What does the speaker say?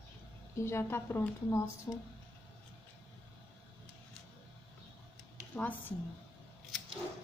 E já tá pronto o nosso lacinho.